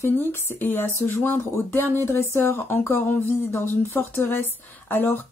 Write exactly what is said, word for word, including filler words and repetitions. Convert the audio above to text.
Phénix et à se joindre au dernier dresseur encore en vie dans une forteresse alors.